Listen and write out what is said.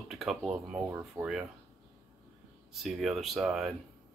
A couple of them over for you. See the other side.